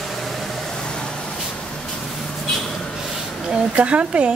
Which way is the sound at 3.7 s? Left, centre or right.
Right.